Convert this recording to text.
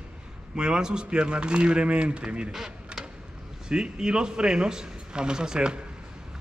Muevan sus piernas libremente, miren. ¿Sí? Y los frenos vamos a hacer.